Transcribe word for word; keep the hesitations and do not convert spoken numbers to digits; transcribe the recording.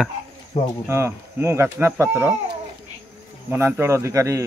ହଁ, ମୁଁ ଗାତିନାଥ ପାତ୍ର, ବନାଞ୍ଚଳ ଅଧିକାରୀ।